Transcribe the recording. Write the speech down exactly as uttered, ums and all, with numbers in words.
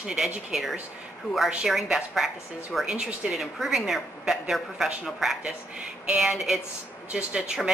Educators who are sharing best practices, who are interested in improving their, their professional practice, and it's just a tremendous